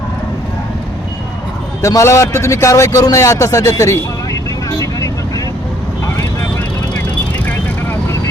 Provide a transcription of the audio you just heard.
तर मला वाटतं तुम्ही कारवाई करू नये आता सध्या तरी.